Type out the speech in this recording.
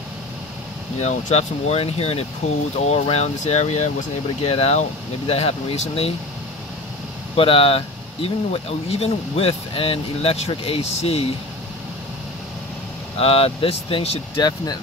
You know, dropped some water in here and it pooled all around this area. Wasn't able to get out. Maybe that happened recently. But even with an electric AC, this thing should definitely